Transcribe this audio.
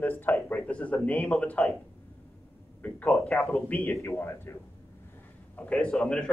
This type, right? This is the name of a type. We could call it capital B if you wanted to. Okay, so I'm going to try.